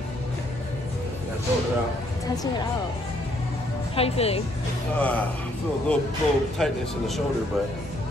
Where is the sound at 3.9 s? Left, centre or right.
Left.